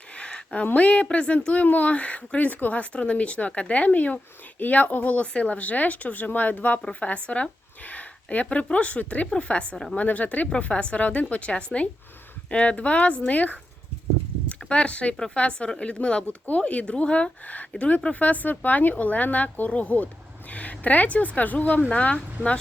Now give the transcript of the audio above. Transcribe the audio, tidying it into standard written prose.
Ми презентуємо Українську гастрономічну академію, і я оголосила вже, що вже маю два професора. Я перепрошую, три професора. У мене вже три професора, один почесний. Два з них: перший професор Людмила Будко і другий професор пані Олена Корогод. Третю скажу вам на